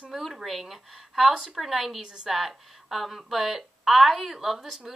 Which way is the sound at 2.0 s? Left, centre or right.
Centre.